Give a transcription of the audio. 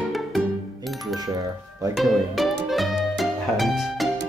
Angel Share by Kilian. And